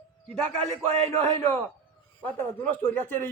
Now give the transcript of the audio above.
কিডা কালি কয় এই ন হেই ন মাতারা দুনষ্ট হইয়াছে রে।